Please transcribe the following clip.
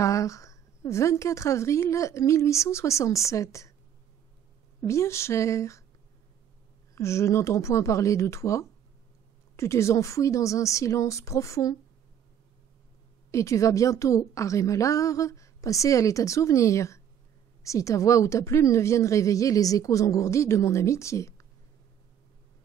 24 avril 1867. Bien cher, je n'entends point parler de toi. Tu t'es enfoui dans un silence profond. Et tu vas bientôt, à Rémalard, passer à l'état de souvenir, si ta voix ou ta plume ne viennent réveiller les échos engourdis de mon amitié.